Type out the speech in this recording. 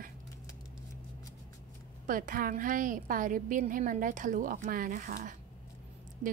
เปิดทางให้ปลายริบบิ้นให้มันได้ทะลุออกมานะคะ